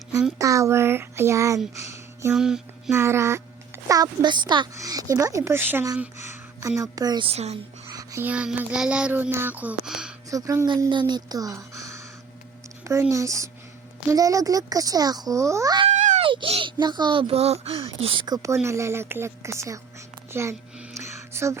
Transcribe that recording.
Ng tower. Ayan. Yung nara. Top, basta. Iba-iba siya ng ano, person. Ayan, maglalaro na ako. Sobrang ganda nito ah. Furnace. Nalalaglag kasi ako. Ay! Nakabo. Diyos ko po, nalalaglag kasi ako. Diyan. Sobrang